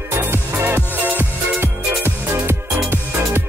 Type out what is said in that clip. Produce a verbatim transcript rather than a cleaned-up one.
(no speech)